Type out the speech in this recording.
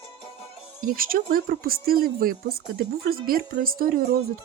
Якщо ви пропустили випуск, де був розбір про історію розвитку